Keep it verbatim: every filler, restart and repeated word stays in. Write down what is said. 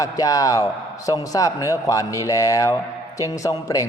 คเจ้าทรงทราบเนื้อความนี้แล้ว จึงทรงเปล่ง